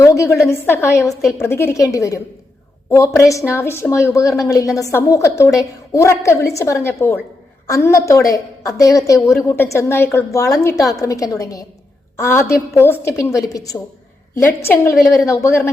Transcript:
രോഗികളുടെ നിസ്സഹായ അവസ്ഥയിൽ പ്രതികരിക്കേണ്ടി വരും. ഓപ്പറേഷൻ ആവശ്യമായ ഉപകരണങ്ങളില്ലെന്ന് സമൂഹത്തോടെ ഉറക്കെ വിളിച്ചു പറഞ്ഞപ്പോൾ അന്നത്തോടെ അദ്ദേഹത്തെ ഒരു കൂട്ടം ചെന്നായ്ക്കൾ വളഞ്ഞിട്ട് ആക്രമിക്കാൻ തുടങ്ങി. ആദ്യം പോസ്റ്റ് പിൻവലിപ്പിച്ചു. ലക്ഷങ്ങൾ വില വരുന്ന ഉപകരണങ്ങൾ.